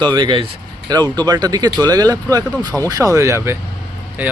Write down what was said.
তবে গাইজ, এরা উল্টোপাল্টা দিকে চলে গেলে পুরো একদম সমস্যা হয়ে যাবে। এই।